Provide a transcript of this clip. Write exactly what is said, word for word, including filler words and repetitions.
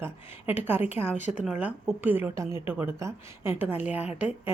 എന്നിട്ട് കറിക്ക് ആവശ്യത്തിനുള്ള ഉപ്പ് ഇതിലോട്ട് അങ്ങ് ഇട്ട് കൊടുക്കുക. എന്നിട്ട് നല്ലതായിട്ട്.